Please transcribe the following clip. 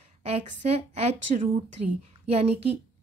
X है h√3, यानी कि।